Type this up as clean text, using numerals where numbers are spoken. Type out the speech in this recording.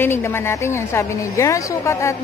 Rinig naman natin yung sabi ni General Sukat at